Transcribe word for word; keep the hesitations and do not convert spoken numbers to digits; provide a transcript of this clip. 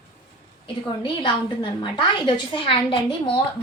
ఇదిగోండి, ఇలా ఉంటుందన్నమాట. ఇది వచ్చేసి హ్యాండ్ అండి. మో.